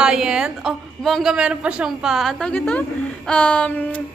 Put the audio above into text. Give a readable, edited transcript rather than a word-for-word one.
Client. Oh, bongga, meron pa siyang pa. Ang tawag ito?